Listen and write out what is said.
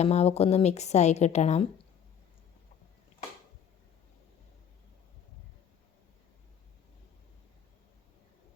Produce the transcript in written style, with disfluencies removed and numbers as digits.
മാവൊക്കെ ഒന്ന് മിക്സായി കിട്ടണം.